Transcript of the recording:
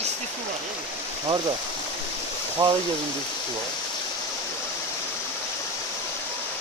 İsti su var ya. Harda? Yuxarı yerində su var.